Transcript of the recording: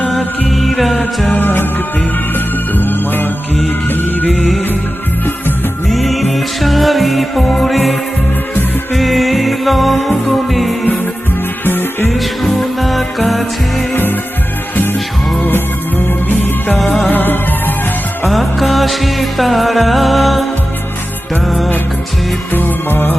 জোনাকিরা জাগবে তোমাকে ঘিরে, নীল শাড়ি পরে এ লগনে এসো না কাছে। স্বপ্নমিতা আকাশে তারা ডাকছে তোমার।